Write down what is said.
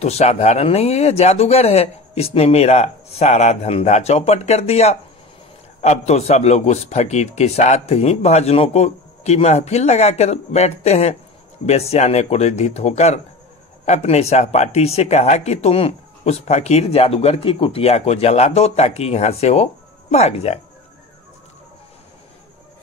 तो साधारण नहीं है, ये जादूगर है, इसने मेरा सारा धंधा चौपट कर दिया। अब तो सब लोग उस फकीर के साथ ही भजनों को की महफिल लगाकर बैठते हैं। वेश्या ने क्रोधित होकर अपने सहपाठी से कहा कि तुम उस फकीर जादूगर की कुटिया को जला दो ताकि यहां से वो भाग जाए।